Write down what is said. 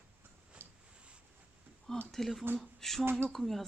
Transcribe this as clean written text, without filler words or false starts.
Ha, telefonu. Şu an yokum yaz.